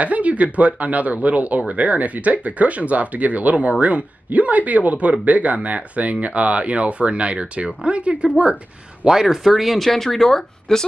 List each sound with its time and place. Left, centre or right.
0.0 s speech: right
9.0 s speech: centre